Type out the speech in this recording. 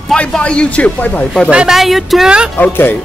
Bye bye, YouTube. Bye bye. Bye bye. Bye bye, YouTube. Okay.